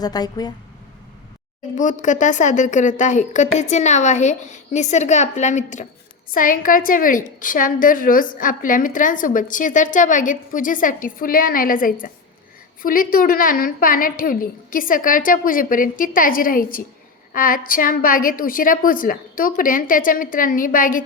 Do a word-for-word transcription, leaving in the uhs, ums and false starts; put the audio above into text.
ऐकूया. एक बोधकथा सादर करत आहे. कथेचे नाव आहे निसर्ग आपला मित्र. सायंकाळच्या वेळी श्याम दररोज आपल्या मित्रांसोबत शेजारच्या बागेत पूजेसाठी फुले आणायला जायचा. फुले तोडून आणून पाण्यात ठेवली की सकाळच्या पूजेपर्यंत ती ताजी राहायची. आज श्याम बागेत उशिरा पोहोचला. तोपर्यंत त्याच्या मित्रांनी बागेत.